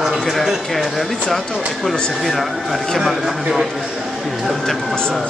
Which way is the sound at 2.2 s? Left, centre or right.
Centre.